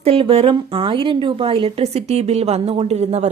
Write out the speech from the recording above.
വെറും 1000 രൂപ electricity bill വന്നുകൊണ്ടിരുന്നവർ.